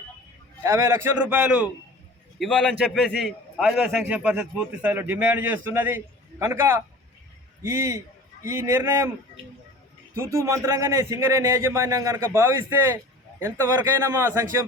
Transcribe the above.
50 లక్షల రూపాయలు ఇవ్వాలని చెప్పేసి ఆదివాసీ సంక్షేమ పరిషత్ పూర్తి స్థాయిలో డిమాండ్ చేస్తున్నది. కనుక ఈ నిర్ణయం తూతూ మంత్రంగానే సింగరేణి యాజమాన్యం కనుక భావిస్తే ఎంతవరకైనా మా సంక్షేమ.